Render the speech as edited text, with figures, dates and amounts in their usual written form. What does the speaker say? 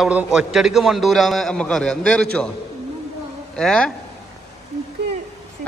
അവിടുന്ന് ഒറ്റടിക്ക് മണ്ടൂരാന്ന് നമുക്കറിയാം. എന്തേ റിച്ചോ? ഏ?